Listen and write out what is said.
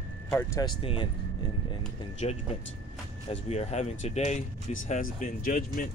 Heart testing and judgment as we are having today. This has been Judgment.